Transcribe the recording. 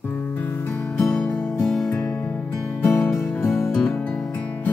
(no speech)